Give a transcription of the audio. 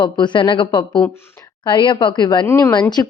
పప్పు, శనగపప్పు, కరివేపాకు ఇవన్నీ మంచి.